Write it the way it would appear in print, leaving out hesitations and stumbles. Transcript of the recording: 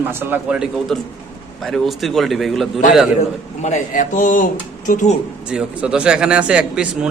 মাশাআল্লাহ কোয়ালিটি কবুতর বাইরে অস্থির কোয়ালিটি ভাই, এগুলো দূরে রাখা যাবে না ভাই। মানে এত চতুর। জি ওকে। তো দর্শক এখানে আছে এক পিস।